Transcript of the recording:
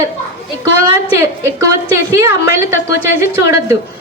ఎక్కువ చేసి అమ్మాయిలు తక్కువ చేసి చూడొద్దు.